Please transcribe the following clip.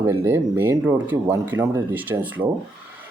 వెళ్ళే మెయిన్ రోడ్కి 1 కిలోమీటర్ డిస్టెన్స్లో.